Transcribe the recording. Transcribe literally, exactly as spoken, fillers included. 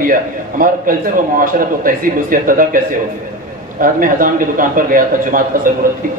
हमारा कल्चर और मुआशरत और तहजीब उसकी इब्तिदा कैसे होगी। आज मैं हजाम की दुकान पर गया था, जुमात का ज़रूरत थी।